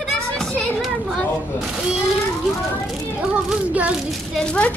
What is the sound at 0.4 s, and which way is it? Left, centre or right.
Children playing, centre.